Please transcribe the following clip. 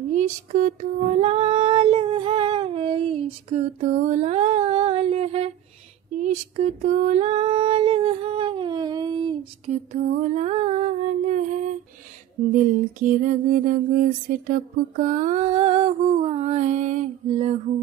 इश्क तो लाल है, इश्क तो लाल है, इश्क तो लाल है, इश्क तो लाल है। दिल की रग रग से टपका हुआ है लहू।